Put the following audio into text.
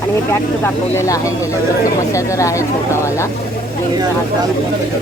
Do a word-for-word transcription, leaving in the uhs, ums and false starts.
आणि हे पॅक दाखवलेलं आहे गेल्या वेळेस. मसाजर आहे छोटावाला. देवीचा हात.